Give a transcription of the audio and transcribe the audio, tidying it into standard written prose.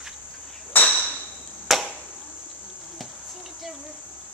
I think it's over.